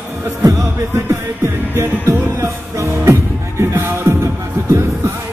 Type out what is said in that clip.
A scrub is a guy who can't get no love from me. Hanging out on the passenger side.